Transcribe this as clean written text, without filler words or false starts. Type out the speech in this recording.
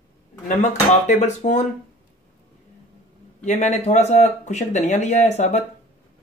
नमक half table spoon. ये मैंने थोड़ा सा खुशक धनिया लिया है साबुत।